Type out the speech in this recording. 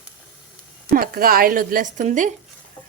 చక్కగా ఆయిల్ వదిలేస్తుంది.